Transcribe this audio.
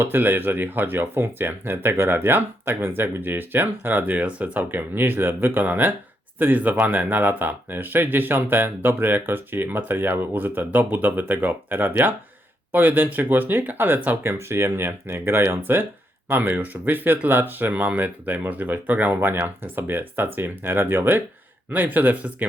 Tyle, jeżeli chodzi o funkcję tego radia. Tak więc, jak widzieliście, radio jest całkiem nieźle wykonane, stylizowane na lata 60., dobrej jakości materiały użyte do budowy tego radia. Pojedynczy głośnik, ale całkiem przyjemnie grający. Mamy już wyświetlacz, mamy tutaj możliwość programowania sobie stacji radiowych. No i przede wszystkim